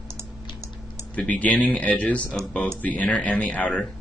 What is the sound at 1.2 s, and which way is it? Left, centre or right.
Speech, left.